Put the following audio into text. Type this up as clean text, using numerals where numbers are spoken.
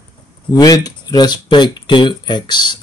with respect to x.